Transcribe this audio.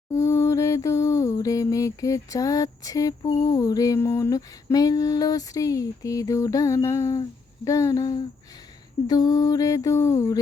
দূরে দূরে মেঘ যাচ্ছে পুরে, মন মেলল স্মৃতি দুডানা ডানা। দূরে দূরে।